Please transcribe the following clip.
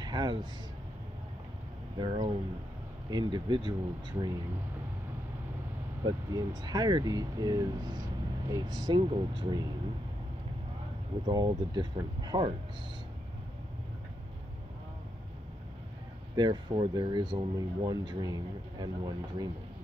Has their own individual dream, but the entirety is a single dream with all the different parts. Therefore, there is only one dream and one dreamer.